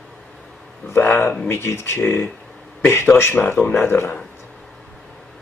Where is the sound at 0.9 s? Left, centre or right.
Left.